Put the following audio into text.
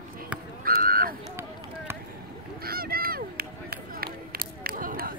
Oh no!